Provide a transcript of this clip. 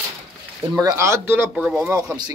المرقعات دول ب 450.